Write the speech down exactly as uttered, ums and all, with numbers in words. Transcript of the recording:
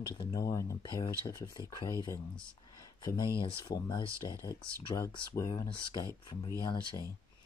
To the gnawing imperative of their cravings. For me, as for most addicts, drugs were an escape from reality.